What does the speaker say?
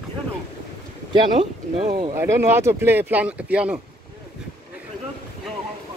Piano? No, I don't know how to play piano.